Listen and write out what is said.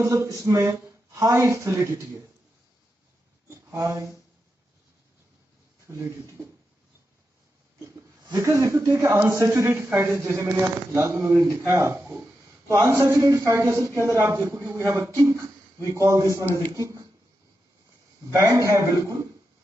मतलब इसमें high fluidity है, high fluidity. Because if you take unsaturated fatty acid, जैसे मैंने आपको फिलहाल में मैंने दिखाया आपको, तो unsaturated fatty acid के अंदर आप देखोगे we have a kink, we call this one as a kink, bent है बिल्कुल।